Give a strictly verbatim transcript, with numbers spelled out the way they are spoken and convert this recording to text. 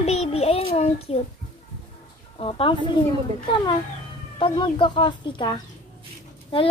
Baby, ayan oh, ang cute. Oh, pang free. Tama. Pag magko-coffee ka,